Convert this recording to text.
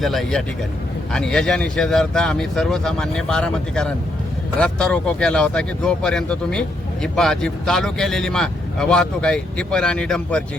आहे या ठिकाणी. आणि याच्या निषेधार्थ आम्ही सर्वसामान्य बारामतीकरांनी रस्ता रोको केला होता की जोपर्यंत तुम्ही ही जी चालू केलेली वाहतूक आहे टिपर आणि डंपरची.